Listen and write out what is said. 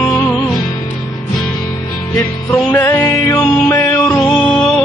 ผิดตรงไหนก็ไม่รู้